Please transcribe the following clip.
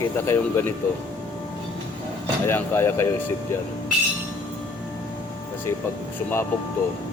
Kita kayong ganito, ayan, kaya kayo isip dyan. Kasi pag sumabog to,